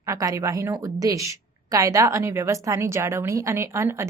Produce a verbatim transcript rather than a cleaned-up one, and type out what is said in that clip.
આ કાર્યવાહીનો ઉદ્દેશ કાયદા અને વ્યવસ્થાની જાળવણી અને અન.